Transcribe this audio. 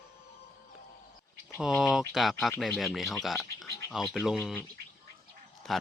พอกล้าผักได้แบบนี้ เฮาก็เอาไปลงถาด